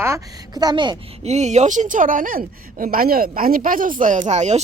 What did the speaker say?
그 다음에 이 여신철화는 많이 많이 빠졌어요. 자,